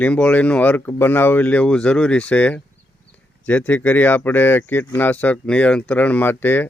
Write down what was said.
લીંબોળીનું અર્ક બનાવી લેવું જરૂરી છે, જેથી કરી આપણે કીટનાશક નિયંત્રણ માટે.